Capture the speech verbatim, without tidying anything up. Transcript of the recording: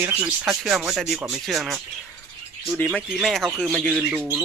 ก็คือถ้าเชื่องก็จะดีกว่าไม่เชื่องนะ ดูดิเมื่อกี้แม่เขาคือมายืนดู